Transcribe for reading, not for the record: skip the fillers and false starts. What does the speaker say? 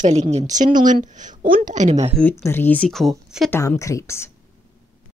Entzündungen und einem erhöhten Risiko für Darmkrebs.